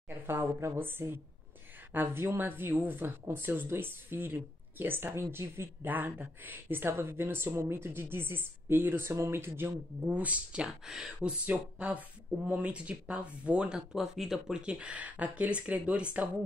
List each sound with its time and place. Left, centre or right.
0.1 s speech: right
10.0 s speech: centre
13.9 s speech: centre